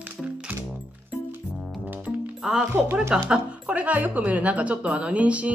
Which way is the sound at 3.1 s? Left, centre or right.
Centre.